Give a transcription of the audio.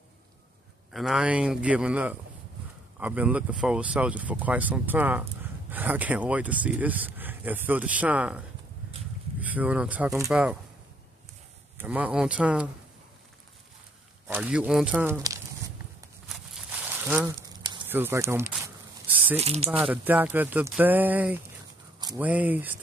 And I ain't giving up. I've been looking for a soldier for quite some time. I can't wait to see this and feel the shine. You feel what I'm talking about? Am I on time? Are you on time? Huh? Feels like I'm sitting by the dock of the bay, wasted.